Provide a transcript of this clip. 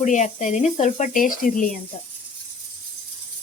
ಪುಡಿ ಹಾಕ್ತಾ ಇದ್ದೀನಿ, ಸ್ವಲ್ಪ ಟೇಸ್ಟ್ ಇರಲಿ ಅಂತ.